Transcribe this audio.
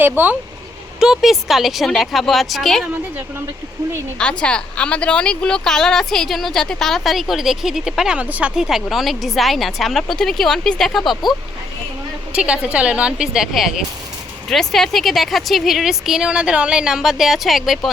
এবং two piece collection দেখাবো আজকে। আমাদের যখন আমরা একটু খুলেই নিই। আচ্ছা, আমাদের অনেকগুলো কালার আছে, এই জন্য যাতে তাড়াতাড়ি করে দেখিয়ে দিতে পারে আমাদের সাথেই থাকবেন। অনেক ডিজাইন আছে। আমরা প্রথমে কি ওয়ান পিস দেখাবো আপু? ঠিক আছে, চলেন ওয়ান পিস দেখাই আগে। ড্রেস ফেয়ার থেকে দেখাচ্ছি, ভিডিওর স্ক্রিনে ওনাদের অনলাইন নাম্বার দেওয়া আছে 1 বাই।